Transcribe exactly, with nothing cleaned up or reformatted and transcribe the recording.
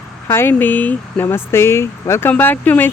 Hi అండి, నమస్తే, welcome back to my.